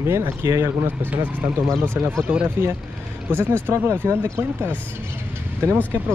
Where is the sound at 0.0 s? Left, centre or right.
Right.